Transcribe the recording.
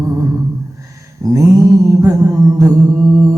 ನೀ ಬಂದು.